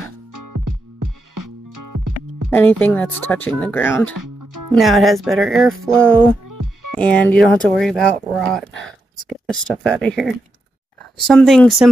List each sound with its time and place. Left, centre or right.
0.3 s music: right
2.5 s speech: centre
4.2 s music: right
4.7 s speech: centre
6.4 s music: right
7.0 s speech: centre